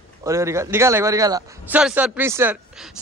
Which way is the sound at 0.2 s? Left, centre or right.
Centre.